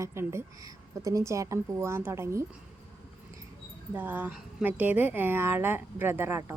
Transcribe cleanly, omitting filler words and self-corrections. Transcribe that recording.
ഉണ്ട്. അപ്പത്തിനും ചേട്ടൻ പോവാൻ തുടങ്ങി. ഇതാ മറ്റേത് ആളെ ബ്രദറാട്ടോ.